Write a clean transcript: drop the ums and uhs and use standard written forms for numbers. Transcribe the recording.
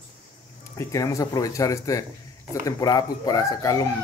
Y queremos aprovechar esta temporada pues para sacar lo